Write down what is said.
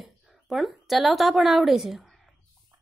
પણ ચલાવતા પણ આવડે છે.